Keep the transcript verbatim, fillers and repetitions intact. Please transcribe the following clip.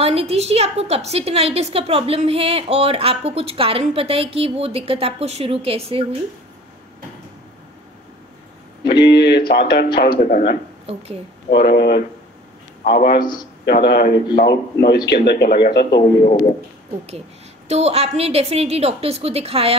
नीतीश जी, आपको कब से टिनाइटस का प्रॉब्लम है और आपको कुछ कारण पता है कि वो दिक्कत आपको शुरू कैसे हुई? मुझे ये सात आठ साल से था मैम। ओके। और आवाज़ ज़्यादा लाउड नॉइज़ के अंदर चला गया था तो ये हो गया। ओके, तो आपने डेफिनेटली डॉक्टर्स को दिखाया।